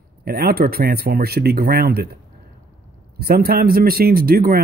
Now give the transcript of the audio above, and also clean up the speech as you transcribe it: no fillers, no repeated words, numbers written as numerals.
An outdoor transformer should be grounded. Sometimes the machines do ground.